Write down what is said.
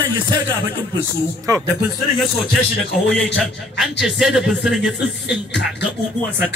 Ya sai ga bakin bunsuru, da bunsurin ya soke shi da ƙaho yayi can, an ce sai da bunsurin ya tsitsinka gaɓuɓuwansa.